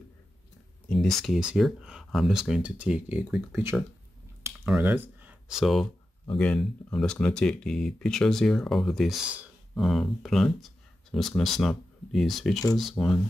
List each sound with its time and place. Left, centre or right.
0.8 s speech: centre